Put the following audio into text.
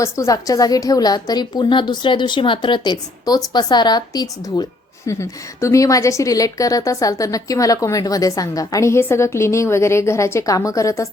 वस्तू जागच्या जागी ठेवला तरी पुन्हा दुसऱ्या दिवशी मात्र तेच, तोच पसारा, तीच धूळ. तुम्ही माझ्याशी रिलेट करत असाल तर नक्की मला कमेंटमध्ये सांगा. आणि हे सगळं क्लिनिंग वगैरे घराचे कामं करत.